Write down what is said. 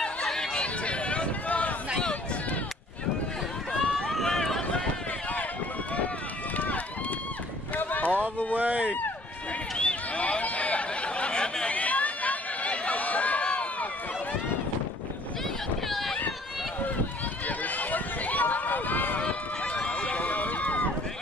All the way.